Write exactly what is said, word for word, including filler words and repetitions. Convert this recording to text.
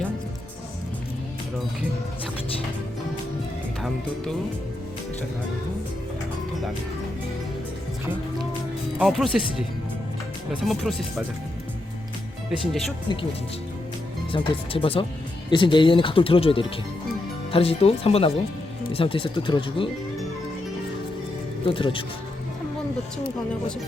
이렇게 싹 붙이. 여기 다음도 또 섹션 나누고 또 나누고. 이렇게. 어, 프로세스지. 삼 번 프로세스 맞아. 대신 이제 숏 느낌이 들지. 이 상태에서 집어서 그래서 이제 얘는 각도를 들어줘야 돼, 이렇게. 다르지. 또 삼 번하고 이 상태에서 또 들어주고 또 들어주고. 한 번도 층 보내고 싶.